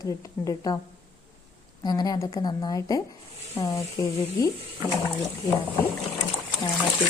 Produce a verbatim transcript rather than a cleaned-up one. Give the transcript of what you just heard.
ഇട്ടിട്ടുണ്ട് കേട്ടോ. അങ്ങനെ അതൊക്കെ നന്നായിട്ട് കഴുകി വൃത്തിയാക്കി മറ്റേ.